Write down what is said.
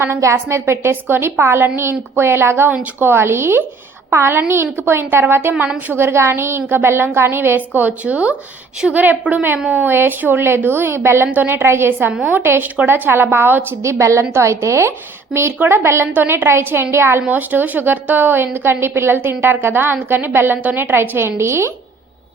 మనం గ్యాస్ మీద పెట్టేసుకొని పాలన్నీ ఇనికిపోయేలాగా ఉంచుకోవాలి. పాలన్నీ ఇనికిపోయిన తర్వాతే మనం షుగర్ కానీ ఇంకా బెల్లం కానీ వేసుకోవచ్చు. షుగర్ ఎప్పుడు మేము వేసి చూడలేదు, బెల్లంతోనే ట్రై చేసాము. టేస్ట్ కూడా చాలా బాగా వచ్చింది బెల్లంతో అయితే. మీరు కూడా బెల్లంతోనే ట్రై చేయండి. ఆల్మోస్ట్ షుగర్తో ఎందుకండి, పిల్లలు తింటారు కదా, అందుకని బెల్లంతోనే ట్రై చేయండి.